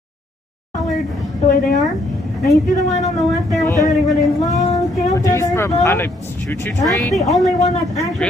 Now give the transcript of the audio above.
Colored the way they are. Now you see the one on the left there with the really, really long tail Are these from feathers though? Pilot Choo Choo Train? That's the only one that's actually